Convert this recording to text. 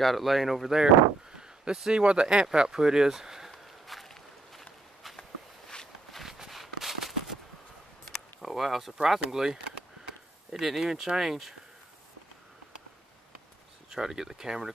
Got it laying over there. Let's see what the amp output is. Oh wow, surprisingly, it didn't even change. Let's try to get the camera to